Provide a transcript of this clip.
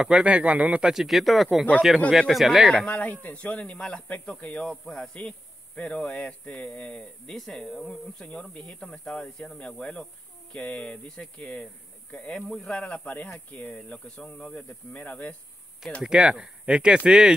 Acuérdense que cuando uno está chiquito, con cualquier juguete se alegra. Malas intenciones ni mal aspecto que yo, pues así. Pero dice, un señor, un viejito me estaba diciendo, mi abuelo, que dice que es muy rara la pareja que los que son novios de primera vez quedan juntos. Es que sí.